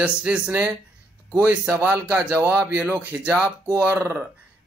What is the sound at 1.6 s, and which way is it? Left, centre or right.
Speech, right.